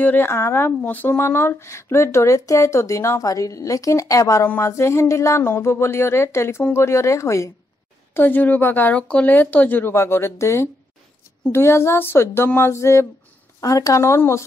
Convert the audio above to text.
Añára musolmanor luiddore tíaito di no fari, lekin ebaror mazé héndilla noóibo bóliyore telifón goríyore hoiyé. Tojurubagar ókkole tojuruba gorédde. 2014 mazé Arkanor